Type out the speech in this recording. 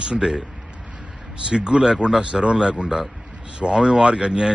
చూస్తుంటే సిగ్గు లేకుండా, శరం లేకుండా స్వామివారికి అన్యాయం.